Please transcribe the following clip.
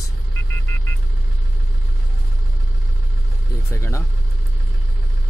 एक सेकंड। हाँ।